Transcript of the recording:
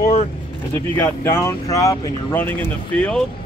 Is if you got down crop and you're running in the field.